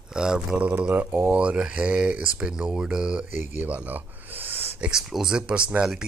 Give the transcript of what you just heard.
और है इस पे नोड एक ये वाला एक्सप्लोजिव पर्सनैलिटी।